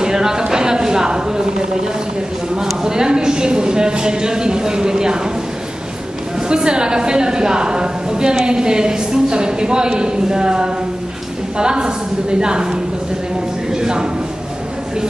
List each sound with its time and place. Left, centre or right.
0.0 s a woman's voice: centre
6.5 s a woman's voice: right